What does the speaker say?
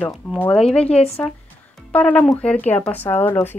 Moda y belleza para la mujer que ha pasado los